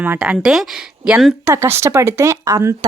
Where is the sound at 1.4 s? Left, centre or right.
Right.